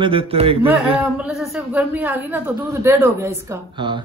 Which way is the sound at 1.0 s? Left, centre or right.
Centre.